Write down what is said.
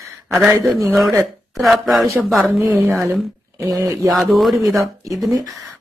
അതായത് നിങ്ങളോട് എത്ര പ്രാവശ്യം പറഞ്ഞു കഴിഞ്ഞാലും യാതൊരുവിധ ഇതിന്.